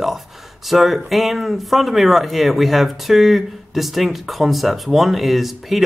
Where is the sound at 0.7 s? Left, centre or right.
Centre.